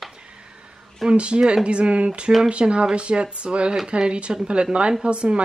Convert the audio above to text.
Und hier in diesem Türmchen habe ich jetzt, weil halt keine Lidschattenpaletten reinpassen,